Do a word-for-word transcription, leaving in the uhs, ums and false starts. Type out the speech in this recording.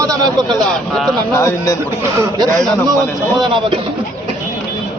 ಸಮಾಧಾನ ಆಗ್ಬೇಕಲ್ಲ. ಎತ್ತು ನನ್ನ ನಾವ್ ಇನ್ನೇನ್ ಬಿಡ್ಸೋದು? ಎರಡು ಎತ್ತು ನನ್ನ ನಮ್ಮ ಮನೇಲಿ. ಸಮಾಧಾನ ಆಗ್ಬೇಕಲ್ಲ.